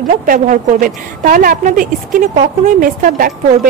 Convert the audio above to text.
Block ব্যবহার করবেন, তাহলে আপনাদের স্কিনে কখনোই মেস্তার দাগ পড়বে।